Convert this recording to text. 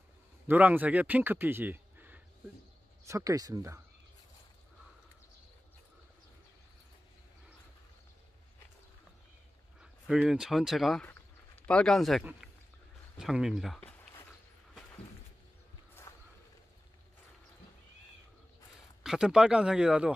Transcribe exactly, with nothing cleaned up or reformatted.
노란색에 핑크빛이 섞여 있습니다. 여기는 전체가 빨간색 장미입니다. 같은 빨간색이라도.